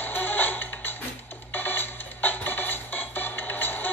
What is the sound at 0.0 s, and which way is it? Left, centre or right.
Music, left.